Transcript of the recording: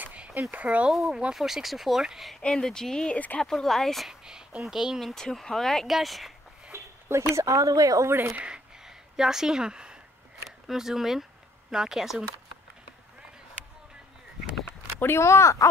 In Pro 14624, and the G is capitalized in gaming too. Alright guys, look, he's all the way over there. Y'all see him? I'm gonna zoom in. No, I can't zoom. What do you want?